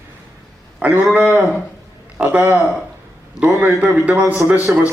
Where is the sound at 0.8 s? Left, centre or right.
Centre.